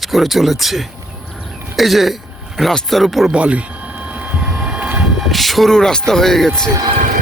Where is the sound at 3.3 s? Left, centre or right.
Right.